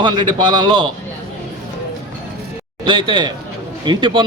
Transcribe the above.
రెడ్డి పాలనలో ఏదైతే ఇంటి పన్ను